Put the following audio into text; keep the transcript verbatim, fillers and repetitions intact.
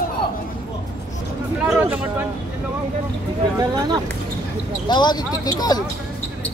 Tawagin technical.